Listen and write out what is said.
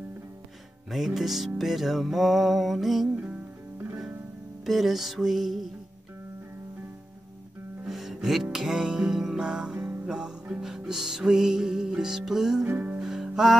Made this bitter morning bittersweet. It came out of the sweetest blue.